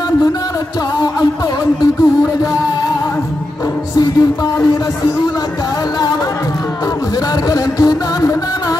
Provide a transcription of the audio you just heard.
Benar cau ampun Tengku Raja. Si jumpa mirasi ulah kalam. Gerar kanan kinan menana.